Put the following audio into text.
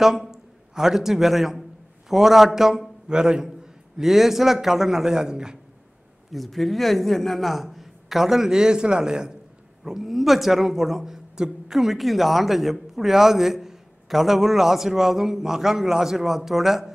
அடுத்து விரயம், போராட்டம் விரயம். லேசில் கடன் அடையாதுங்க. இது பெரிய இது என்னென்னா, கடன் லேசில் அடையாது, ரொம்ப சிரமப்படும். துக்குமிக்கி இந்த ஆண்டை எப்படியாவது கடவுள் ஆசீர்வாதம் மகான்கள் ஆசீர்வாதத்தோட.